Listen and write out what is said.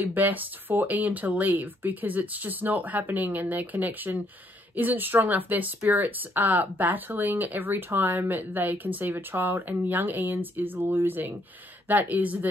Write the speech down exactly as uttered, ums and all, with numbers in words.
Best for Ian to leave because it's just not happening and their connection isn't strong enough. Their spirits are battling every time they conceive a child, and young Ian's is losing. That is the